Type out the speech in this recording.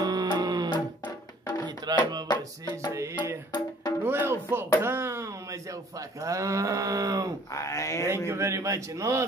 Que trago a vocês aí. Não é o Falcão, mas é o Facão. Thank you very much. Nossa.